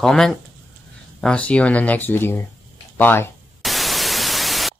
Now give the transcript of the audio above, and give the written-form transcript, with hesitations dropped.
Comment. I'll see you in the next video. Bye.